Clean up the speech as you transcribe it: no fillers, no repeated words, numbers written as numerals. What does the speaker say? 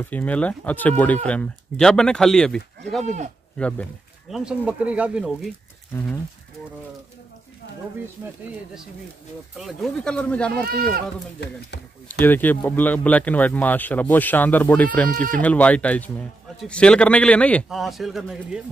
Female है, अच्छे body frame में। गाभिन है खाली है अभी? ये गाभिन है। गाभिन है। लमसम बकरी गाभिन होगी। और जो भी इसमें चाहिए, जैसी भी कलर, जो भी कलर में जानवर चाहिए होगा तो मिल जाएगा इंशाल्लाह। ये देखिए black and white माशाल्लाह, बहुत शानदार बॉडी फ्रेम की female, white eyes में है। अच्छी सेल करने के लिए ना ये? हाँ, सेल करने के लिए।